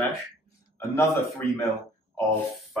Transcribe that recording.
Mesh, another 3 mil of